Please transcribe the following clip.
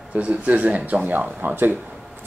这是很重要的哈，这个。